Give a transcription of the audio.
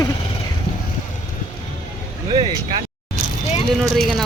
ಇಲ್ಲಿ ನೋಡ್ರಿ, ಈಗ ನಾವು.